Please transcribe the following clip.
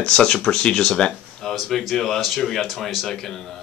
It's such a prestigious event. It was a big deal. Last year we got 22nd in